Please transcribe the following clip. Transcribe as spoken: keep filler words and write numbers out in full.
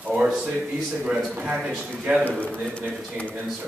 Or e-cigarettes packaged together with nicotine inserts.